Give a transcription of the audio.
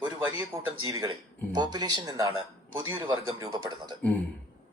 ഒരു വലിയ കൂട്ടം ജീവികളിൽ, പോപ്പുലേഷൻ നിന്നാണ് പുതിയൊരു വർഗം രൂപപ്പെടുന്നത്.